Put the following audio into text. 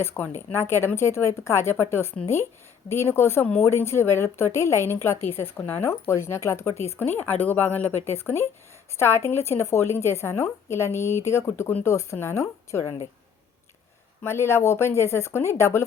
చేసుకోండి. నాకు ఎడమ చేతి వైపు కాజా పట్టి వస్తుంది. దీనికోసం 3 ఇంచులు వెడల్పుతోటి లైనింగ్ క్లాత్ తీసేసుకున్నాను. ఒరిజినల్ క్లాత్ కూడా తీసుకుని అడుగు భాగంలో పెట్టేసుకుని స్టార్టింగ్లో చిన్న ఫోల్డింగ్ చేశాను. ఇలా నీట్గా కుట్టుకుంటూ వస్తున్నాను చూడండి. మళ్ళీ ఇలా ఓపెన్ చేసేసుకుని డబుల్.